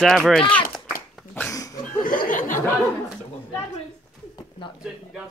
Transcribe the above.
Average. Not.